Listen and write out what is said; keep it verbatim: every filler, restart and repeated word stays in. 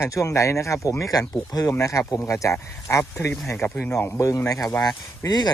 ช่วงใดนะครับ ผมมีการปลูกเพิ่มนะครับ ผมก็จะอัพคลิปให้กับพี่น้องเบิ้งนะครับ ว่าวิธีการ